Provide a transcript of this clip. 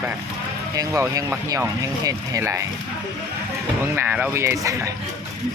บาท แฮงเว้าแฮงมักย่อง แฮงเฮ็ดให้หลาย เบิ่งหน้าลาวไปยายสาย